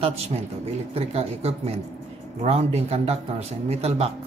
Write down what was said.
Attachment of electrical equipment, grounding conductors and metal box.